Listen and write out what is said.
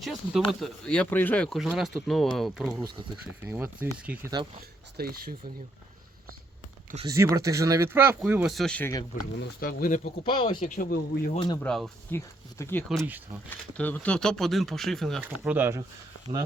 Чесно, то от я приїжджаю кожен раз, тут нова прогрузка цих шифінгів. От дивіться, скільки там стоїть шифінгів. То що зібрати вже на відправку, і ось ще якби ж воно так ви не покупалось, якщо ви його не брали в таких количествах. То топ-1 по шифінгах, по продажах. У нас.